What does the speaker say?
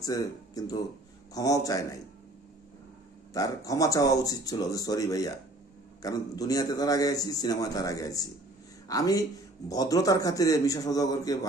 কিন্তু ক্ষমাও চায় নাই। তার ক্ষমা চাওয়া উচিত ছিল যে সরি ভাইয়া, কারণ দুনিয়াতে তার আগে আছি, সিনেমায় তার আগে আছি। আমি ভদ্রতার খাতিরে মিশা সওদাগরকে।